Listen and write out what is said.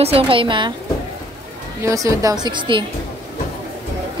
Luso kay ma. Luso daw, 60.